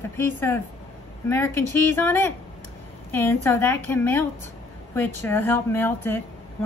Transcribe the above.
A piece of American cheese on it, and so that can melt, which will help melt it.